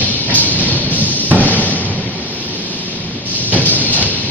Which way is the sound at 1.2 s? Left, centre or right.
Right.